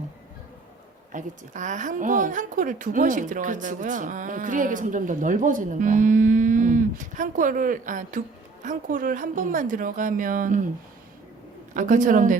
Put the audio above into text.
알겠지? 아, 한 번, 한 코를 두 번씩 들어간다고요? 그렇지, 그렇지. 아. 그래야 이게 점점 더 넓어지는 거야. 한 코를 한 번만 들어가면 아까처럼 여기는